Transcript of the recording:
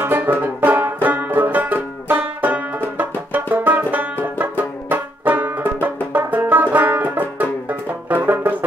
(no speech)